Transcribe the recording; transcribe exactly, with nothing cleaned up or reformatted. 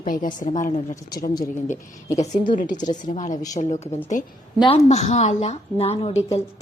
పైగా సినిమాలను నటించడం జరిగింది. ఇక సింధు నటించిన సినిమాల విషయంలోకి వెళ్తే నాన్ మహా అల్లా, నానోడికల్.